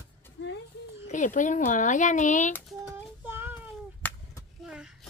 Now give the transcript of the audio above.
Koj yuav puag Yeej Huam los Yaj ne?